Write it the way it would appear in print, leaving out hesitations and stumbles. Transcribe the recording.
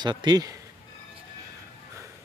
ସାଥୀ।